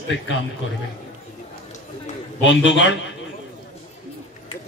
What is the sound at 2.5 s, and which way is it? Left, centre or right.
Speech, left.